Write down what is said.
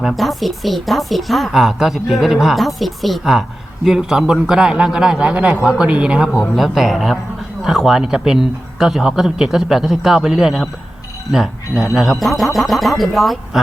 นะครับ 94 95 94 95 94 เลื่อนลูกศรบนก็ได้ล่างก็ได้ซ้ายก็ได้ขวาก็ดีนะครับผมแล้วแต่นะครับ ถ้าขวาเนี่ยจะเป็น 96 97 98 99 ไปเรื่อยๆนะครับ นะครับ 9 9 9 9 100